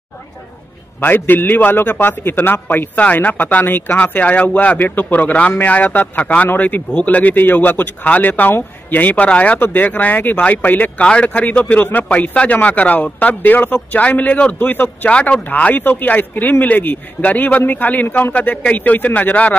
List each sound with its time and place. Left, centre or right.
1.0 s a man's voice: left